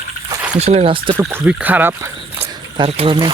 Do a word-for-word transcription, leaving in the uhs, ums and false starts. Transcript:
আসলে রাস্তাটা খুবই খারাপ, তার কারণে।